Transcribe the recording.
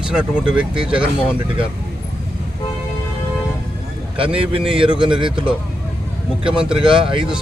ఇచ్చినటువంటి వ్యక్తి జగన్మోహన్ రెడ్డి గారు. కనీవిని ఎరుగని రీతిలో ముఖ్యమంత్రిగా 5